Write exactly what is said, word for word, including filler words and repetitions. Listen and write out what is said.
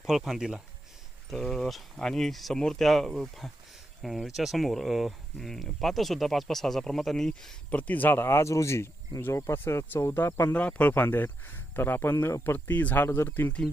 फळफांदीला. तर आणि समोर त्या अ, फा- अ, याच्यासमोर अ, म, पातंसुद्धा पाच पाच सहा प्रमाणात आणि प्रति झाड आज रोजी जवळपास चौदा पंधरा फळफांद्या आहेत. तर आपण प्रति झाड जर तीन तीन.